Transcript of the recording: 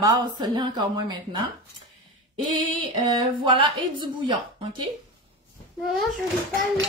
Base, ça l'est encore moins maintenant. Et voilà, et du bouillon, OK? Maman, je veux pas.